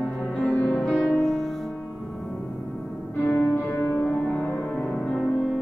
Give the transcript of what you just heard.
(no speech)